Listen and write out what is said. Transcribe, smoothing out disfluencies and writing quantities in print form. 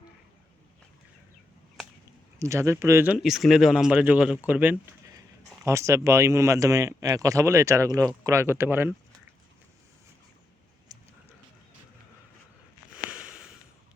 যাদের প্রয়োজন স্ক্রিনে দেওয়া নাম্বারে যোগাযোগ করবেন, হোয়াটসঅ্যাপ বা ইমোর মাধ্যমে কথা বলে চারাগুলো ক্রয় করতে পারেন।